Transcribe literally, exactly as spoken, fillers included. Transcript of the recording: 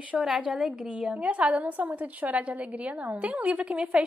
Chorar de alegria. Engraçado, eu não sou muito de chorar de alegria, não. Tem um livro que me fez